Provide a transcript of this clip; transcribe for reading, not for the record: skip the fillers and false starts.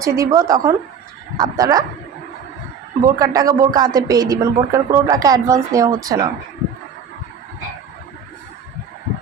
দিব, তখন আপনারা বোরকার টাকা বোরকা হাতে পেয়ে দিবেন। বোরকার কোনো টাকা অ্যাডভান্স নেওয়া হচ্ছে না।